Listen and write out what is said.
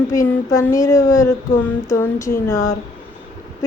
பின் பன்னிருவருக்கும் தோன்றினார்.